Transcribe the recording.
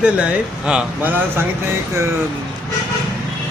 आहे. मला सांगितलं एक.